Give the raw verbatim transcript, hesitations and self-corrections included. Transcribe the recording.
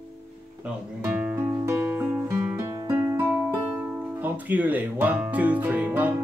Donc, en triolet, one, two, three, one.